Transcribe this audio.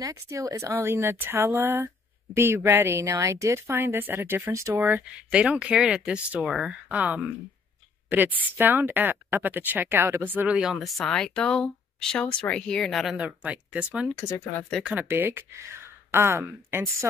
Next deal is on the Nutella Be Ready. Now I did find this at a different store. They don't carry it at this store. But it's found up at the checkout. It was literally on the side though, shelves right here, not on the like this one, because they're kind of big. And so